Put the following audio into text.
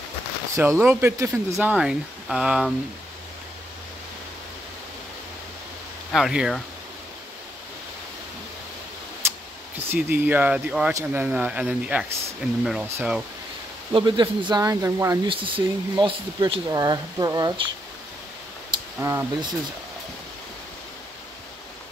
So a little bit different design out here. You can see the arch and then the X in the middle. So a little bit different design than what I'm used to seeing. Most of the bridges are Burr arch, but this is.